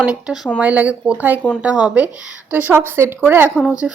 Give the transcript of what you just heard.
অনেকটা সময় লাগে কোথায় কোনটা হবে। তো সব সেট করে এখন হচ্ছে।